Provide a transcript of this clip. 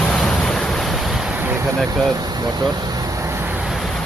এখানে একটা মোটর।